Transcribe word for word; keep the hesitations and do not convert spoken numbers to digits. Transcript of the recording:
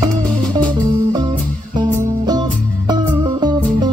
(no speech)